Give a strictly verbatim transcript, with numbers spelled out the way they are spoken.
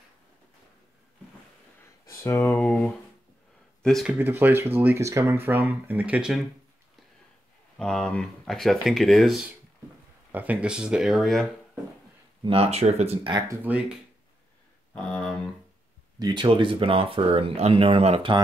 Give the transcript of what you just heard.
So this could be the place where the leak is coming from, in the kitchen. Um, actually, I think it is. I think this is the area. Not sure if it's an active leak. Um, the utilities have been off for an unknown amount of time.